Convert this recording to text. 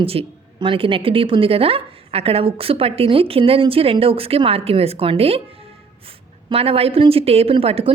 నుంచి మనకి neck deep ఉంది కదా, అక్కడ ఉక్స్ పట్టీని కింద నుంచి రెండో ఉక్స్కి మార్కింగ్ వేసుకోండి. మన వైపు నుంచి టేపుని పట్టుకుని.